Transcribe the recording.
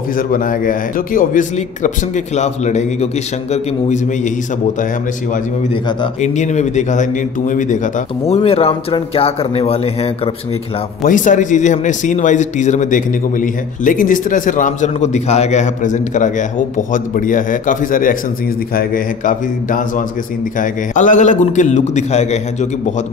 Officer बनाया गया है जो कि ऑब्वियसली करप्शन के खिलाफ लड़ेंगे, क्योंकि शंकर की मूवीज में यही सब होता है। हमने शिवाजी में भी देखा था, इंडियन में भी देखा था, इंडियन 2 में भी देखा था। तो मूवी में रामचरण क्या करने वाले हैं करप्शन के खिलाफ, वही सारी चीजें हमने scene wise teaser में देखने को मिली है। लेकिन जिस तरह से रामचरण को दिखाया गया है, प्रेजेंट करा गया है, वो बहुत बढ़िया है। काफी सारे एक्शन सीन्स दिखाए गए हैं, काफी डांस वांस के सीन दिखाए गए हैं, अलग अलग उनके लुक दिखाए गए हैं जो कि बहुत